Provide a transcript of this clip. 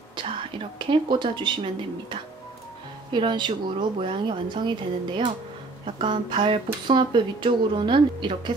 자, 이렇게 꽂아주시면 됩니다. 이런 식으로 모양이 완성이 되는데요. 약간 발 복숭아뼈 위쪽으로는 이렇게.